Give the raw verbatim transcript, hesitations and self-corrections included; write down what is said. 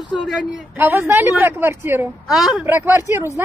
Что ли они? А вы знали про квартиру? А? Про квартиру знаете?